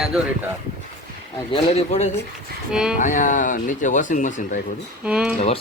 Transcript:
જો રીટા, આ ગેલેરી પડે છે. અહીંયા નીચે વોશિંગ મશીન રાખ્યું હતું. એટલે.